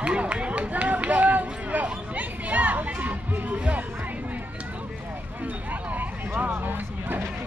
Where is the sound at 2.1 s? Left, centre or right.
Right.